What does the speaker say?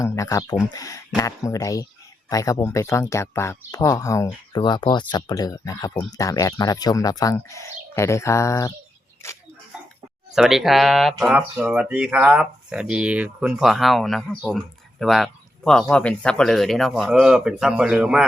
นะครับผมนัดมือใดไปครับผมไปฟังจากปากพ่อเฮาหรือว่าพ่อสัปเหร่อนะครับผมตามแอดมารับชมรับฟังได้เลยครับ สวัสดีครับ ครับ สวัสดีครับ สวัสดีคุณพ่อเฮานะครับผมหรือว่าพ่อเป็นสัปเหร่อได้เนาะพ่อ เออ เป็นซับเปลือมา